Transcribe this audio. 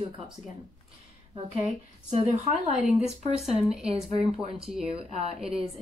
Two of Cups again. Okay, so they're highlighting this person is very important to you. It is